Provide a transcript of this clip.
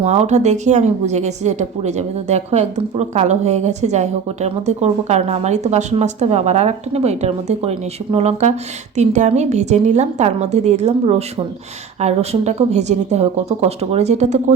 ধোঁয়া ওঠা দেখেই আমি বুঝে গেছি যে এটা পুড়ে যাবে। তো দেখো একদম পুরো কালো হয়ে গেছে। যাই হোক, ওটার মধ্যে করবো, কারণ আমারই তো বাসন মাজতে হবে, আবার আর একটা নেবো, এটার মধ্যে করে নিই। শুকনো লঙ্কা তিনটে আমি ভেজে নিলাম, তার মধ্যে দিয়ে দিলাম রসুন। আর রসুনটাকেও ভেজে নিতে হবে, কত কষ্ট করে যেটাতে।